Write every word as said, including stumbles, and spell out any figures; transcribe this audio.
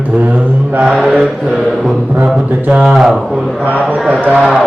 ถึง ระลึกถึง คุณพระพุทธเจ้า คุณพระพุทธเจ้า